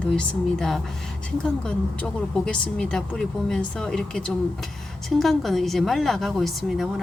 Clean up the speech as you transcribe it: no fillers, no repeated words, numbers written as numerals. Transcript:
있습니다. 생강근 쪽으로 보겠습니다. 뿌리 보면서 이렇게 좀 생강근은 이제 말라가고 있습니다.